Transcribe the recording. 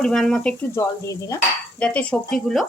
পরিমাণ মতো একটু জল দিয়ে দিলাম, যাতে সবজিগুলো।